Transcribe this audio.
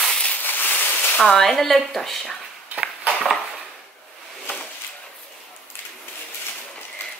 Ah, en een leuk tasje.